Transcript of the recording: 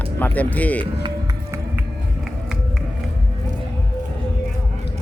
มาเต็มที่